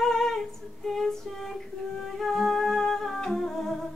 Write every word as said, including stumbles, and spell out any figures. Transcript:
Jesu Dziękuję.